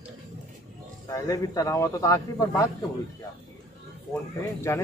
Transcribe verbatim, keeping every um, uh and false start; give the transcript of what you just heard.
पहले भी तनाव होता था, आखिरी बार बात कब हुई थी आपकी फोन पे जाने?